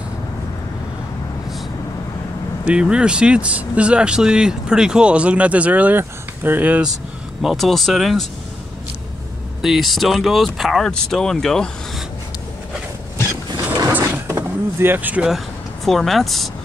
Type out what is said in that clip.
The rear seats, this is actually pretty cool. I was looking at this earlier. There is multiple settings. The Stow and Go is powered stow and go. Remove the extra floor mats.